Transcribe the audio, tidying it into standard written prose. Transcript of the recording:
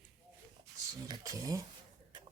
이렇게.